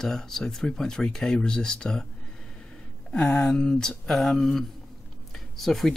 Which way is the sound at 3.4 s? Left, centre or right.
Centre.